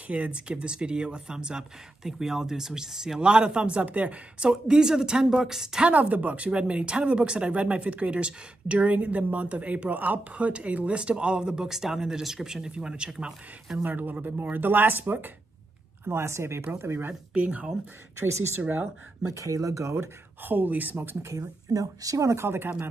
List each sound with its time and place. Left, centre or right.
0.1 s speech: centre
5.9 s speech: right
13.8 s speech: right
16.1 s speech: right
17.3 s speech: right
18.2 s speech: right
19.3 s speech: right
20.4 s speech: right
21.3 s speech: right